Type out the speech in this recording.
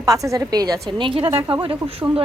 5000-এ পেয়ে যাচ্ছেন। নেক্সট যেটা দেখাবো, এটা খুব সুন্দর।